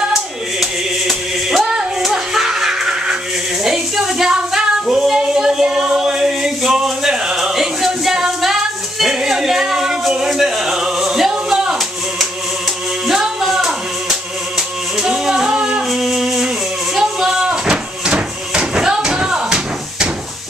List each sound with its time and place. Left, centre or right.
0.1 s music: centre
3.6 s a sound: centre
9.0 s music: centre
13.0 s music: centre
15.5 s music: right
15.9 s music: centre
16.9 s a sound: centre